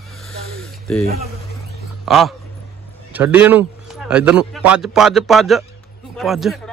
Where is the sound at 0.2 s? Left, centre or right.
Centre.